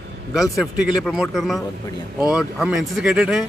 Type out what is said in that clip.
Girls safety के लिए promote करना। बहुत बढ़िया। और हम एनसीसी कैडेट हैं।